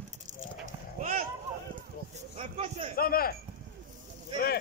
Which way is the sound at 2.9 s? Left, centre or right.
Left.